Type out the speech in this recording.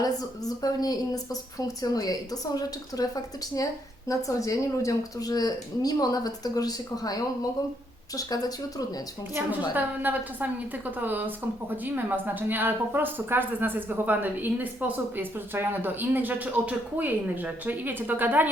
Ale w zupełnie inny sposób funkcjonuje. I to są rzeczy, które faktycznie na co dzień ludziom, którzy mimo nawet tego, że się kochają, mogą przeszkadzać i utrudniać funkcjonowanie. Ja myślę, że tam nawet czasami nie tylko to, skąd pochodzimy, ma znaczenie, ale po prostu każdy z nas jest wychowany w inny sposób, jest przyzwyczajony do innych rzeczy, oczekuje innych rzeczy i wiecie, dogadanie